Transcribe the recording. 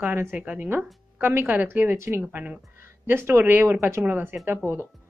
காரம் சேர்க்காதீங்க, கம்மி காரத்துலேயே வச்சு நீங்கள் பண்ணுங்கள். ஜஸ்ட் ஒரே ஒரு பச்சை மிளகா சேர்த்தா போதும்.